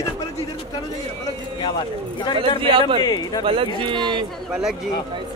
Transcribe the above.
क्या बात है, इधर इधर जी, यहाँ पर। पलक जी, पलक जी।